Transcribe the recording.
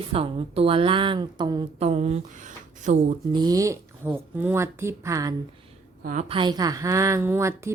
2 ตัวล่างตรงๆ สูตรนี้ 6 งวดที่ผ่าน ขออภัยค่ะ 5 งวดที่